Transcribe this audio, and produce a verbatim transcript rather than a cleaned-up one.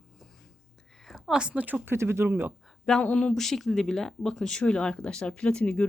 Aslında çok kötü bir durum yok. Ben onu bu şekilde bile, bakın şöyle arkadaşlar, platini görüyor.